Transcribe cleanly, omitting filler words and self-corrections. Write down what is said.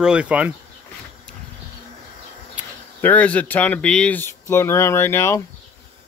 Really fun. There is a ton of bees floating around right now.